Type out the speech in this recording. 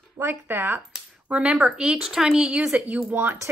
Like that. Remember, each time you use it, you want to